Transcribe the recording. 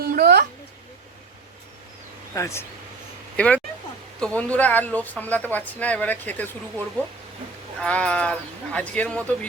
কুমড়ো। আচ্ছা, এবারে তো বন্ধুরা আর লোভ সামলাতে পারছি না, এবারে খেতে শুরু করব। আর আজকের মতো।